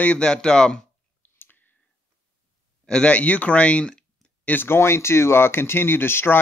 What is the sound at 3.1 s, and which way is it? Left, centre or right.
Speech, left.